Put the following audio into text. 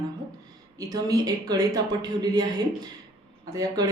आहोत. इथं मी एक कढई तापत ठेवलेली आहे. आता या कढई